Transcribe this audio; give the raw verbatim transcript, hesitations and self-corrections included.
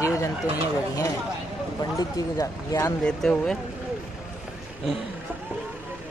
जीव जंतु ही भगी हैं। पंडित जी के ज्ञान देते हुए।